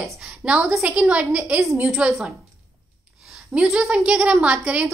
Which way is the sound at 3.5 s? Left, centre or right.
Centre.